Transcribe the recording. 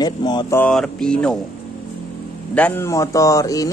Motor Pino. Dan motor ini